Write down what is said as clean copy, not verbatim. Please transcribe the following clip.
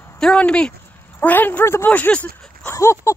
They're onto me. We're heading for the bushes.